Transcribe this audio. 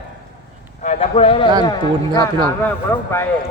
แต่ผู้ใด ลานปูนนะครับพี่น้อง ก็ลงไป